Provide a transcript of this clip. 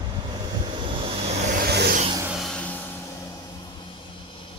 (no speech)